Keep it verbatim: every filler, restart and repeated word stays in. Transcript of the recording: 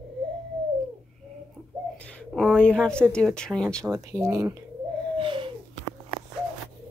Well, you have to do a tarantula painting.